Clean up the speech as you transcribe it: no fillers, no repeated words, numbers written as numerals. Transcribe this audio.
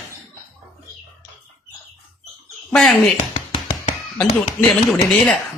แม่งนี่ มันอยู่เนี่ยมันอยู่ในนี้เนี่ย